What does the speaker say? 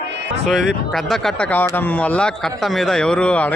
So ఇది పెద్ద కట్ట కావడం వల్ల కట్ట మీద ఎవరు.